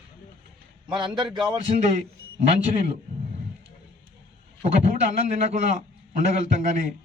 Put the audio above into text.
మనందరికి కావాల్సింది మంచినీళ్ళు. ఒక పూట అన్నం తినకుండా ఉండగలుగుతాం కానీ.